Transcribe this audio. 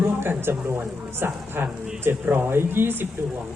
ร่วมกันจำนวน 3,720 ดวง